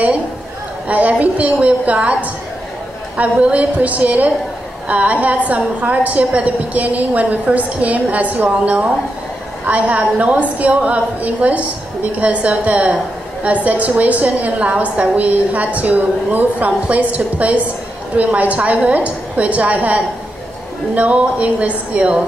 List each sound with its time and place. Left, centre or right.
0.8 s a woman's voice: right
3.2 s a woman's voice: right